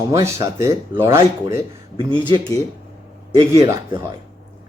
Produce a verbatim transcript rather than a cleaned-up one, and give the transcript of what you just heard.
সময়ের সাথে লড়াই করে নিজেকে এগিয়ে রাখতে হয়।